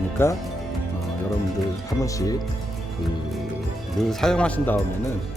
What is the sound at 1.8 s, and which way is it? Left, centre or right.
Speech, centre.